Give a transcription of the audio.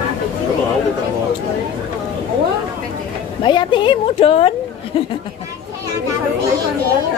Mbak Yati mudun.